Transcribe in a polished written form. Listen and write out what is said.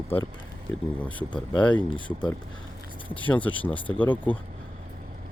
Superb, jedni mówią Super B, inni Superb z 2013 roku.